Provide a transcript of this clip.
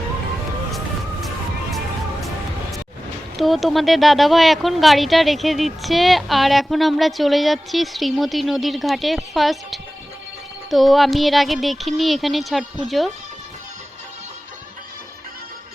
তো তোমাদের দাদাভাই এখন গাড়িটা রেখে দিচ্ছে, আর এখন আমরা চলে যাচ্ছি শ্রীমতী নদীর ঘাটে ফার্স্ট। তো আমি এর আগে দেখিনি এখানে ছট পুজো।